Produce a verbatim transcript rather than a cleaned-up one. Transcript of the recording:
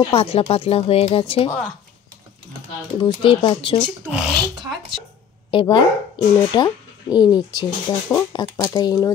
পাতলা পাতলা হয়ে গেছে, বুঝতেই পারছো। এবার ইনোটা নিয়ে নিচ্ছি। দেখো এক পাতা ইনো।